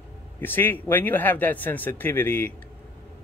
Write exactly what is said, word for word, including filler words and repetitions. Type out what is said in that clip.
You see, when you have that sensitivity,